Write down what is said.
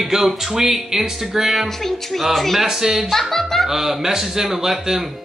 Go tweet, Instagram, Tweet, tweet, tweet. Message them and let them